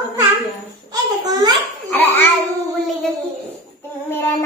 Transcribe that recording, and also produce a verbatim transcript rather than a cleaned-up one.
अरे आज वो बोलेगा कि मेरा।